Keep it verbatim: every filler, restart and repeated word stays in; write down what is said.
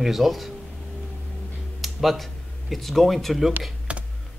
Result, but it's going to look.